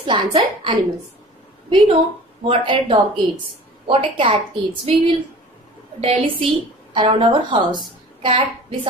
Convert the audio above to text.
Plants and animals. We know what a dog eats, what a cat eats. We will daily see around our house. Cat, we